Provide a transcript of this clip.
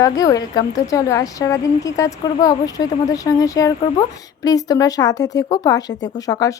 ব্লগে welcome. তো চলো আজ সারাদিন কি কাজ করব অবশ্যই তোমাদের সঙ্গে শেয়ার করব। প্লিজ তোমরা সাথে থেকো, পাশে থেকো। সকাল।